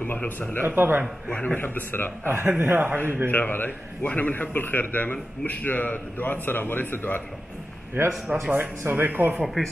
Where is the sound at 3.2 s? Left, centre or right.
Left.